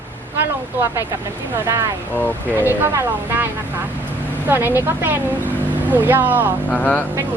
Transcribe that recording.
ก็ลงตัวไปกับน้ำจิ้มเราได้ โอเค อันนี้ก็มาลองได้นะคะ ส่วนอันนี้ก็เป็นหมูยอ อ่าฮะ เป็นหมู